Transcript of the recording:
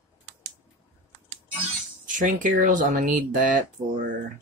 Tranq arrows, I'm gonna need that for